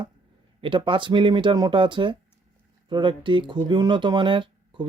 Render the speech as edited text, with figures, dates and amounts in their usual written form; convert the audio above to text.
এটা 5 মিলিমিটার মোটা আছে। প্রোডাক্টটি খুবই উন্নত মানের, খুবই।